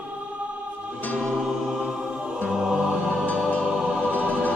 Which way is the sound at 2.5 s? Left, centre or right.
Centre.